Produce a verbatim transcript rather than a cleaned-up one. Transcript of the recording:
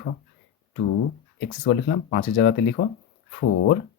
Two x square লিখলাম, পাঁচের জায়গাতে লিখো ফোর।